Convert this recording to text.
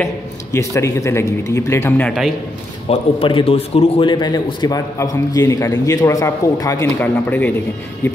ये इस तरीके से लगी हुई थी, ये प्लेट हमने हटाई और ऊपर के दो स्क्रू खोले पहले, उसके बाद अब हम ये निकालेंगे। ये थोड़ा सा आपको उठा के निकालना पड़ेगा, ये देखें ये।